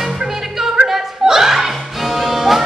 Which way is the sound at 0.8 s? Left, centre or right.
Centre.